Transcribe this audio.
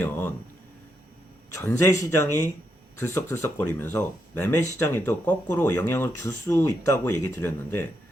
전세 시장이 들썩들썩거리면서 매매 시장에도 거꾸로 영향을 줄 수 있다고 얘기 드렸는데,